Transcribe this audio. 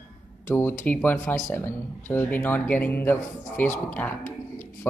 to 3.57, you will be not getting the Facebook app.